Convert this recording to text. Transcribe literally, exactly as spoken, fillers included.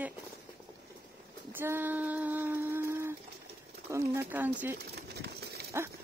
じゃーん、こんな感じ。あ。